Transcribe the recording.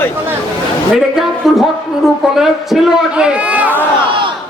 এটা কি আব্দুল হক নুরু কলেজ ছিল আগে?